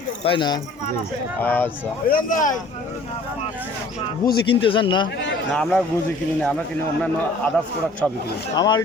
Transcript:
তাই না? আচ্ছা, বুঝে কিনতেছেন না? না, আমরা গুজি কিনি না, আমরা কিনি অন্যান্য আদার্স প্রোডাক্ট সবই কিনি। আমার।